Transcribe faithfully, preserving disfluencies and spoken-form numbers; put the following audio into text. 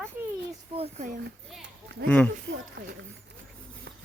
Давайте її сфоткаємо. Давайте Ну. пофоткаємо.